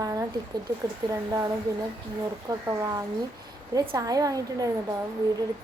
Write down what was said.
ടിക്കറ്റൊക്കെ എടുത്ത് രണ്ടാളും പിന്നെ നുറുക്കൊക്കെ വാങ്ങി, പിന്നെ ചായ വാങ്ങിയിട്ടുണ്ടായിരുന്നു കേട്ടോ. വീടെടുത്ത്.